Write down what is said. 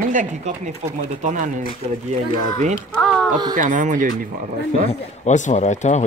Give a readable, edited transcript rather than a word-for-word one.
Mindenki kapni fog majd a tanárnénitől egy ilyen jelvényt. Apukám elmondja, hogy mi van rajta. Az van rajta, hogy